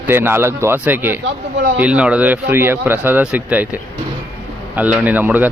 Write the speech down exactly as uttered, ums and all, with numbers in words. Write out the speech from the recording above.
ಮತ್ತೆ ನಾಲ್ಕು ದೋಸೆಗೆ ಇಲ್ಲಿ ನೋಡಿದ್ರೆ ಫ್ರೀಯಾಗಿ ಪ್ರಸಾದ ಸಿಗ್ತೈತೆ. ಅಲ್ಲಿ ನೋಡಿ, ನಮ್ಮ ಹುಡುಗ.